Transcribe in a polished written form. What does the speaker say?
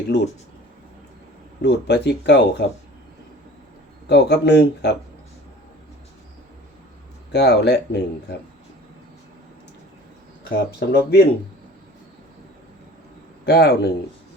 หลุดไปที่9ครับ9กับ1ครับ9และ1ครับ ครับสำหรับวิน 91